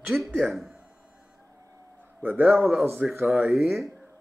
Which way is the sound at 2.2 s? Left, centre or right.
Right.